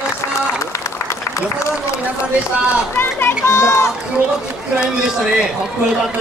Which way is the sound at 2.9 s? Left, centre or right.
Left.